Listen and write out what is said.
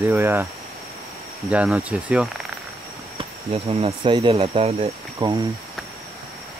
Digo, ya anocheció. Ya son las 6 de la tarde con